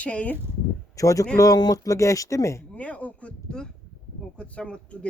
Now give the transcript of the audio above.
Şeyi Çocukluğun mutlu geçti mi? Ne okuttu? Okutsa mutlu.